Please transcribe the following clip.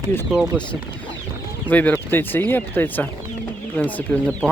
Київської області. Вибір птиці є, птиця, в принципі, непогана.